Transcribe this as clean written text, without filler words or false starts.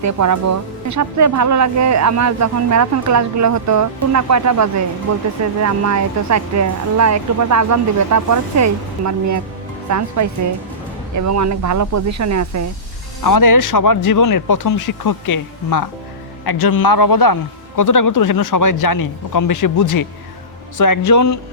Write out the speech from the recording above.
পড়াবো। সবচেয়ে ভালো লাগে আমার যখন ম্যারাথন ক্লাসগুলো হতো, না কয়টা বাজে বলতেছে যে আম্মা এই তো 4টে, আল্লাহ একটু পর তো আজান দিবে, তারপরে সেই আমার মেয়ে চান্স পাইছে এবং অনেক ভালো পজিশনে আছে। আমাদের সবার জীবনের প্রথম শিক্ষককে মা। একজন মার অবদান কতটা গুরুত্বপূর্ণ সেটা সবাই জানি, কম বেশি বুঝি। সো একজন